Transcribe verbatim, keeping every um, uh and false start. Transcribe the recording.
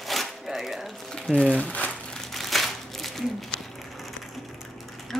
Yeah, I guess. Yeah.